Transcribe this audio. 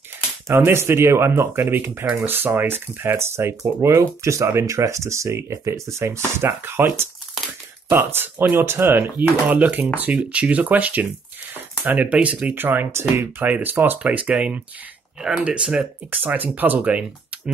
Now in this video, I'm not going to be comparing the size compared to, say, Port Royal, just out of interest to see if it's the same stack height. But on your turn, you are looking to choose a question, and you're basically trying to play this fast-paced game, and it's an exciting puzzle game.